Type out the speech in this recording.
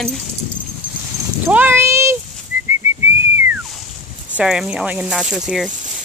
Tori! Sorry, I'm yelling in Nacho's ear.